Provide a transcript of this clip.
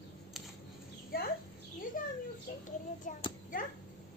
Gel. Niye gelmiyorsun? Geleceğim. Gel.